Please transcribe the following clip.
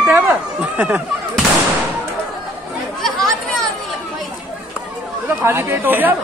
तो खाली पेट हो गया।